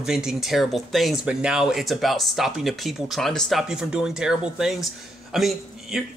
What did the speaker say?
Preventing terrible things, but now it's about stopping the people trying to stop you from doing terrible things. I mean,